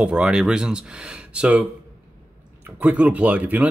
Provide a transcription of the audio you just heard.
Variety of reasons. So, quick little plug, if you're not